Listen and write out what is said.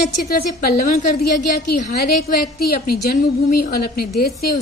अच्छी तरह से पल्लवन कर दिया गया कि हर एक व्यक्ति अपनी जन्मभूमि और अपने देश से।